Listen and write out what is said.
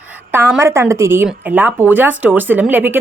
താമരത്തണ്ട് തിരിയും എല്ലാ പൂജാ സ്റ്റോഴ്സിലും ലഭിക്കുന്ന.